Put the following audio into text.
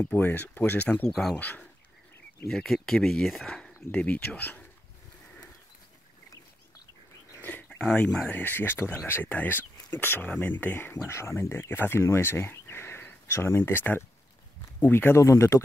Pues están cucaos. Mira qué belleza de bichos. Ay, madre, si esto de la seta es solamente, bueno, solamente, qué fácil no es, ¿eh? Solamente estar ubicado donde toca.